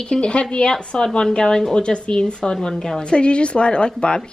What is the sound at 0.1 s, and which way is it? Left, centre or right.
Speech, left.